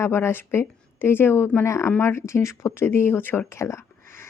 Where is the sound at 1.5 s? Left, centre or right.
Left.